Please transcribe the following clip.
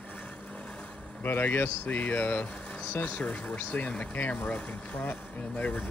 But I guess the sensors were seeing the camera up in front and they were